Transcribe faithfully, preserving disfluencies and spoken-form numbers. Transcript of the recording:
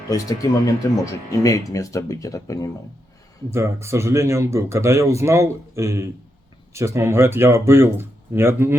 То есть такие моменты может, имеют место быть, я так понимаю. Да, к сожалению, он был. Когда я узнал, и, честно вам говоря, я был не од-